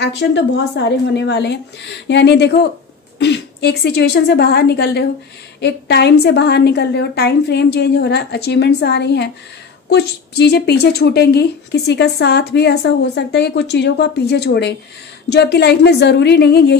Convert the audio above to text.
Action तो बहुत सारे होने वाले हैं। यानी देखो, एक सिचुएशन से बाहर निकल रहे हो, एक टाइम से बाहर निकल रहे हो, time frame change हो रहा है, अचीवमेंट्स आ रही हैं, कुछ चीज़ें पीछे छूटेंगी, किसी का साथ भी ऐसा हो सकता है कि कुछ चीज़ों को आप पीछे छोड़ें जो आपकी लाइफ में ज़रूरी नहीं है।